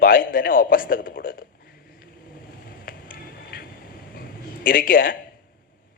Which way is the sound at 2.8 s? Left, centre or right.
Left.